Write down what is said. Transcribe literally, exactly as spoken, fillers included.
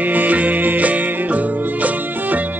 (no speech)